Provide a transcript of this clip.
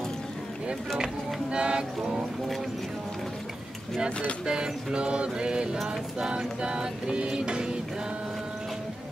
En profunda comunión, me haces templo de la Santa Trinidad.